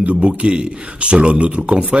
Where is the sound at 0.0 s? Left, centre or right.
Right.